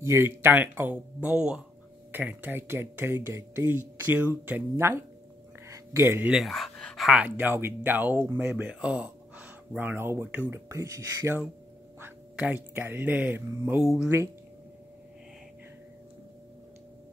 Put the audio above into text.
You think old boy can take you to the DQ tonight? Get a little hot doggy dog, maybe run over to the picture show, catch the little movie.